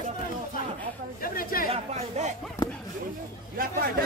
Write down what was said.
You gotta fire back. You gotta fire back.